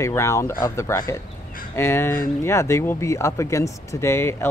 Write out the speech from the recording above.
Round of the bracket. And yeah, they will be up against today.